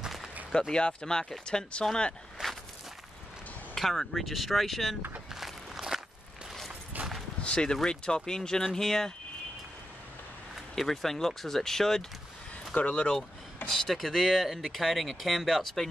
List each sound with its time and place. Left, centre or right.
0.5 s speech: centre
2.4 s walk: centre
3.7 s speech: centre
5.3 s walk: centre
6.9 s a sound: right
7.4 s speech: left
10.8 s speech: centre
12.7 s speech: left
13.7 s speech: centre